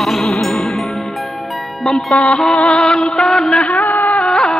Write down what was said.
បំពន់តណ្ហា។